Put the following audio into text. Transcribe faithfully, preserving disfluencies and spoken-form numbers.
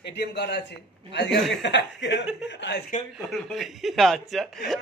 ATM card আছে, আজকে আমি আজকে আমি করবো। আচ্ছা।